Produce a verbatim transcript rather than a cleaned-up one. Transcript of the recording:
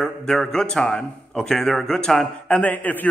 They're a good time, okay? They're a good time. And they, if you're